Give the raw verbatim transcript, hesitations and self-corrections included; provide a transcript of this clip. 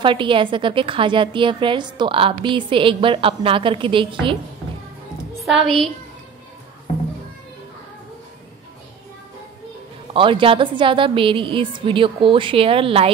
फटाफट ये ऐसा करके खा जाती है फ्रेंड्स। तो आप भी इसे एक बार अपना करके देखिए। सावी। और ज़्यादा से ज़्यादा मेरी इस वीडियो को शेयर, लाइक।